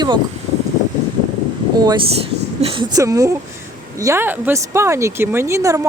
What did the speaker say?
Ось. Тому я без паніки, мені нормально.